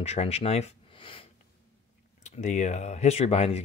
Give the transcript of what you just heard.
Trench knife. The history behind these